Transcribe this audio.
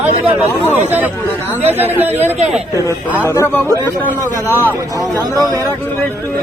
ఆంధ్రబాబు waste అన్నావు కదా, చంద్రబాబు ఏ రకంగా వేస్ట్?